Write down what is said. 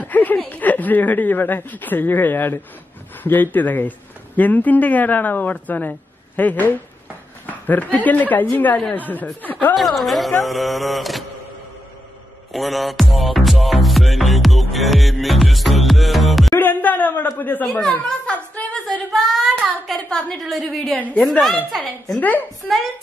ഇവിടെ ചെയ്യുകയാണ്. ഗേറ്റ് ഇതാ ഗൈസ്. എന്തിന്റെ കേടാണോ പടച്ചോനെ? ഹേയ് ഹേയ്, വെർട്ടിക്കലിന് കയ്യും കാലും വെച്ചത്. ഓ welcome. When I popped off, then you go gave me just a little bit. ഇവിടെ എന്താണ് നമ്മുടെ പുതിയ സംഭവം? നമ്മളെ സബ്സ്ക്രൈബേഴ്സ് ഒരുപാട് ആൾക്കാർ പറഞ്ഞിട്ടുള്ള ഒരു വീഡിയോ ആണ്. എന്താണ്? എന്ത്? സ്മെൽ.